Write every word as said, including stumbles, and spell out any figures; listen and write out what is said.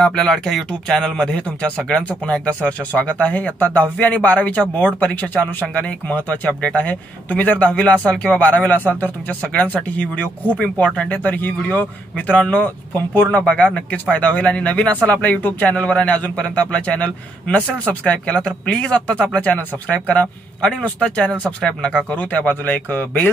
आपल्या लाडक्या युट्यूब चॅनलमध्ये तुमच्या सगळ्यांचं पुन्हा एकदा सहर्ष स्वागत आहे. आता दहावी आणि बारावीच्या बोर्ड परीक्षेच्या अनुषंगाने एक महत्त्वाची अपडेट आहे. तुम्ही जर दहावीला असाल किंवा बारावीला असाल तर तुमच्या सगळ्यांसाठी ही व्हिडिओ खूप इम्पॉर्टंट आहे. तर ही व्हिडिओ मित्रांनो संपूर्ण बघा, नक्कीच फायदा होईल. आणि नवीन असाल आपल्या युट्यूब चॅनलवर आणि अजूनपर्यंत आपला चॅनल नसेल सबस्क्राईब केला तर प्लीज आत्ताच आपला चॅनल सबस्क्राईब करा. आणि नुसता चॅनल सबस्क्राईब नका करू, त्या बाजूला एक बेल.